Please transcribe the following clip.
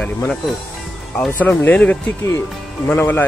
మనకు అవసరం లేని వ్యక్తికి మన వల్ల.